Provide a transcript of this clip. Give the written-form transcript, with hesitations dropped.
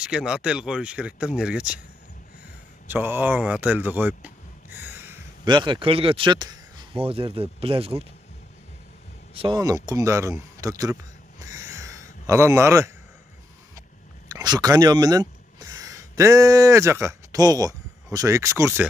Отель коюш керек да мына жергечи. Чоң отельди коюп, бияка көлгө түшөт. Могу жерде пляж кылып, сонун кумдарын төктүрүп, анан нары ушу каньон менен тээ жака тоого ошо экскурсия.